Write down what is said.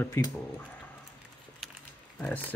People.